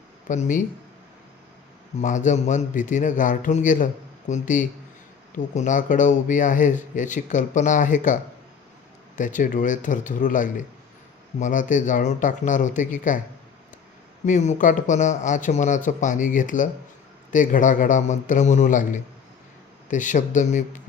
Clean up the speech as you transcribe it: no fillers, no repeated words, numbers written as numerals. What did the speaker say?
पण मी? माझं मन भीतीनं गारठून गेलं. कुंती, तू कुणाकडं उभी आहेस याची कल्पना आहे का? त्याचे डोळे थरथरू लागले. मला ते जाळून टाकणार होते की काय? मी मुकाटपणं आचमनाचं पाणी घेतलं. ते घडाघडा मंत्र म्हणू लागले. ते शब्द मी.